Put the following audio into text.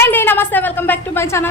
అండి, నమస్తే, welcome back to my channel.